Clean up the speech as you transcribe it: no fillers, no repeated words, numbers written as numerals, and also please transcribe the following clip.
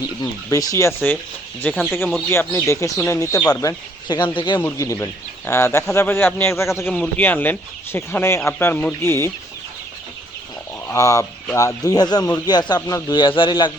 বেশি আছে, যেখান থেকে মুরগি আপনি দেখে শুনে নিতে পারবেন সেখান থেকে মুরগি নেবেন। দেখা যাবে যে আপনি এক জায়গা থেকে মুরগি আনলেন, সেখানে আপনার মুরগি 2000 মুরগি আছে, আপনার 2000ই লাগবে।